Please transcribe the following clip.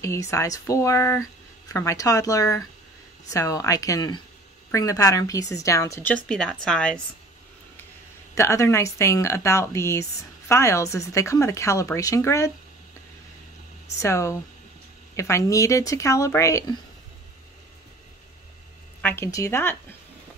A size 4 for my toddler, so I can bring the pattern pieces down to just be that size. The other nice thing about these files is that they come with a calibration grid. So if I needed to calibrate, I can do that.